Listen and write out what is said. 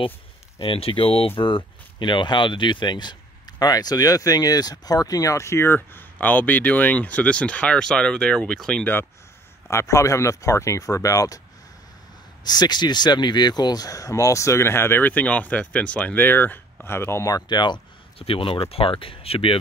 And to go over, you know, how to do things. All right, so the other thing is parking out here. I'll be doing, so this entire side over there will be cleaned up. I probably have enough parking for about 60 to 70 vehicles. I'm also gonna have everything off that fence line there. I'll have it all marked out so people know where to park. Should be a